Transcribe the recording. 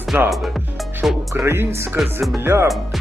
Знали, що українська земля.